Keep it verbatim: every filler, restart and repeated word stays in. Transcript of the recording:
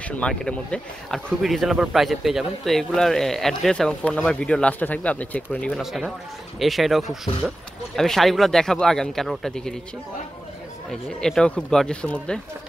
মার্কেটের মধ্যে, আর খুবই রিজনেবল প্রাইসে পেয়ে যাবেন। তো এগুলার অ্যাড্রেস এবং phone number video লাস্টে থাকবে, আপনি চেক করে নেবেন আপনারা। এই শাড়িটাও খুব সুন্দর। আমি শাড়িগুলো দেখাবো আগে, আমি ক্যাটালগটা দেখিয়ে দিচ্ছি। এই যে এটাও খুব গর্জিয়াসের মধ্যে।